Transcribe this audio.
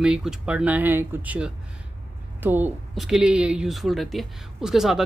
में ही कुछ पढ़ना है कुछ, तो उसके लिए ये यूज़फुल रहती है। उसके साथ।